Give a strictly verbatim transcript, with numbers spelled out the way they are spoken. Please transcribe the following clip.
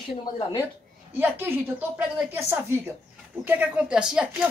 No madeiramento. E aqui, gente, eu tô pregando aqui essa viga. O que é que acontece? E aqui eu